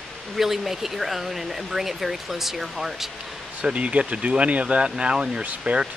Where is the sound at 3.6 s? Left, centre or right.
Right.